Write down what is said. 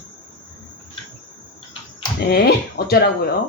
네, 어쩌라고요?